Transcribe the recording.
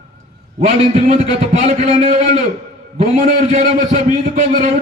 వాళ్ళు ఇంతకు ముందు గత పాలకులు అనేవాళ్ళు గుమ్మనూరు జయరామస్వామి వీధికి ఒక రౌడీ.